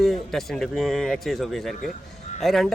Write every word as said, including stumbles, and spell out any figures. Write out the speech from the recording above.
Test ഉണ്ട് excise ഓഫീസർക്ക്. അത് രണ്ട്.